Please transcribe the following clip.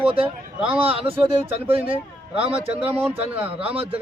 పోతే రామ అనసూయదేవి చనిపోయింది, రామ చంద్రమోహన్ రామ.